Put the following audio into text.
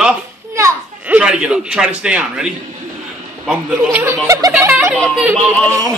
Off? No. Try to get up. Try to stay on. Ready? Bum, bum, bum, bum, bum, bum, bum.